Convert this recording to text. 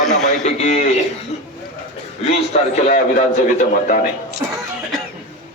माहिती आहे की 20 तारखेला विधानसभेचं मतदान आहे.